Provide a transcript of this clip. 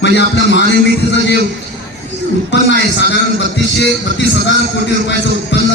म्हणजे आपल्या महानिर्मितीचं जे उत्पन्न आहे, साधारण 32,000 कोटी रुपयाचं उत्पन्न.